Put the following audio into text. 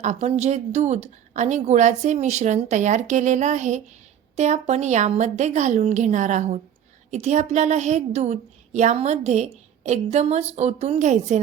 आपण जे दूध आणि गुळाचे मिश्रण तयार केलेलं आहे ते आपण यामध्ये घालून घेणार आहोत. इथे आपल्याला हे दूध यामध्ये एकदमच ओतून घ्यायचे.